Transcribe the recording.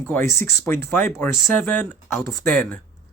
Ko ay 6.5 or 7 out of 10.